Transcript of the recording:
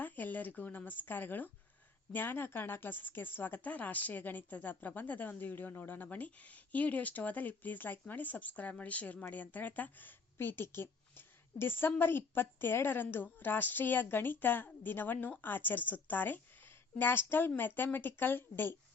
ಎಲ್ಲರಿಗೂ ನಮಸ್ಕಾರಗಳು. ಜ್ಞಾನ ಕನ್ನಡ ಕ್ಲಾಸಸ್ಗೆ ಸ್ವಾಗತ. ರಾಷ್ಟ್ರೀಯ ಗಣಿತದ ಪ್ರಬಂಧದ ಒಂದು ವಿಡಿಯೋ ನೋಡೋಣ ಬನ್ನಿ. ಈ ವಿಡಿಯೋ ಇಷ್ಟವಾದಲ್ಲಿ ಪ್ಲೀಸ್ ಲೈಕ್ ಮಾಡಿ, ಸಬ್ಸ್ಕ್ರೈಬ್ ಮಾಡಿ, ಶೇರ್ ಮಾಡಿ ಅಂತ ಹೇಳ್ತಾ, ಪೀಠಿಕೆ. ಡಿಸೆಂಬರ್ 22ರಂದು ರಾಷ್ಟ್ರೀಯ ಗಣಿತ ದಿನವನ್ನು ಆಚರಿಸುತ್ತಾರೆ, national mathematical day.